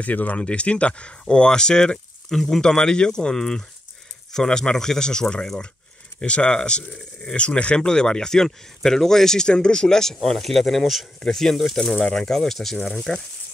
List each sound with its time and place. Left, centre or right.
0.0 s speech: left; by 13.2 s centre